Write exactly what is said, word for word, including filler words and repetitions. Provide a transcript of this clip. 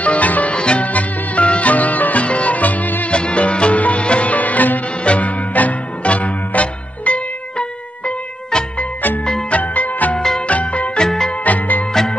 (no speech)